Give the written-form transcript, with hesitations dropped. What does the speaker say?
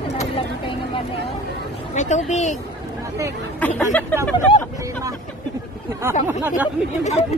Naglag kayo naman eh. May tubig. Ate, wala problema.